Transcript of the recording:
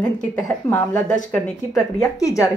के तहत मामला दर्ज करने की प्रक्रिया की जा रही।